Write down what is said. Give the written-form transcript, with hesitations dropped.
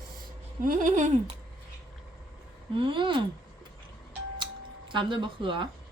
ตามด้วยมะเขือ